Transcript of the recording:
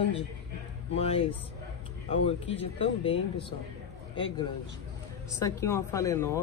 Mas a orquídea também, pessoal, é grande. Isso aqui é uma Phalaenopsis.